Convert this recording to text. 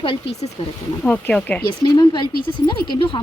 12 pieces ಬರುತ್ತೆ ma'am. Okay okay S, minimum 12 pieces ಇಂದ we can do.